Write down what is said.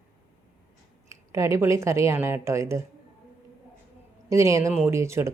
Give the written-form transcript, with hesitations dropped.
ഒരു അടിപൊളി കറിയാണ് കേട്ടോ ഇത്. ഇതിനെ ഒന്ന് മൂടി വെച്ച് കൊടുക്കാം.